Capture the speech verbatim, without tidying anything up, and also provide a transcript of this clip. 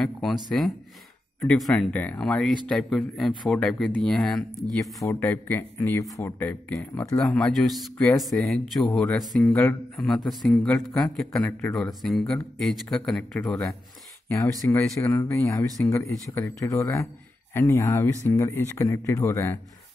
कौन से डिफरेंट है। हमारे इस टाइप के फोर टाइप के दिए हैं, ये फोर टाइप के, ये फोर टाइप के। मतलब हमारे जो स्क्वायर से है जो हो रहा है सिंगल, मतलब सिंगल का क्या कनेक्टेड हो रहा है, सिंगल एज का कनेक्टेड हो रहा है। यहाँ भी सिंगल एज का कनेक्टेड है, यहाँ भी सिंगल एज का कनेक्टेड हो रहा है एंड यहाँ भी single as connected हो रहा है।